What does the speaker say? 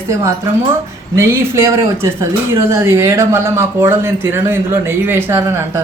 మాత్రము నెయ్యి ఫ్లేవరే వచ్చేస్తుంది. ఈరోజు అది వేయడం వల్ల మా కోడలు నేను తినను, ఇందులో నెయ్యి వేసినారని అంటారు.